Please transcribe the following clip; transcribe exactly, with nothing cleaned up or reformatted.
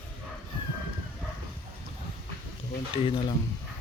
Konti na lang.